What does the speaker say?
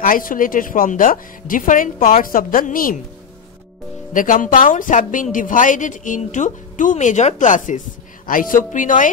Isolated from the different parts of the neem. The compounds have been divided into two major classes, isoprenoid